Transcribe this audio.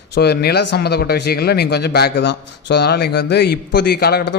So நில சம்மந்தப்பட்ட விஷயங்களில் நீங்கள் கொஞ்சம் பேக்கு தான். ஸோ அதனால் நீங்கள் வந்து இப்போதைய காலகட்டத்தில்.